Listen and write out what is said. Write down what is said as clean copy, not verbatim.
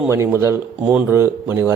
மணி முதல் 3 மணி வரை.